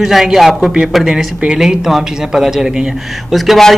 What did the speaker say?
आएंगे, आपको पेपर देने से पहले ही तमाम चीज़ें पता चल गई हैं। उसके बाद।